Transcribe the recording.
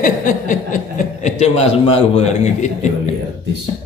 Cuma semua bareng iki. Kecuali artis.